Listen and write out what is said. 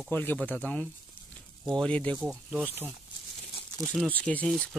खोल के बताता हूँ। और ये देखो दोस्तों, उस नुस्खे से इस।